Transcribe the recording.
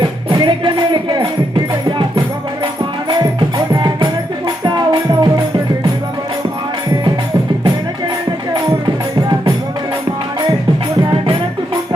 நினைக்க நினைக்க இருக்குதையா சிவபெருமானே, உன்னை நினைச்சு புட்டா உள்ள உருகுது சிவபெருமானே. நினைக்க நினைக்க உருகுதையா சிவபெருமானே, உன்னை நினைச்சு புட்டா.